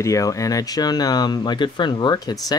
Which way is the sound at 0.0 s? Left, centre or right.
Centre.